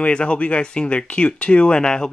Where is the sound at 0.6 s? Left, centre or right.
Left.